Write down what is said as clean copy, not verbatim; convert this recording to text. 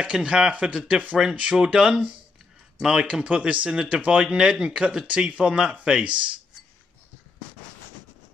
Second half of the differential done. Now I can put this in the dividing head and cut the teeth on that face.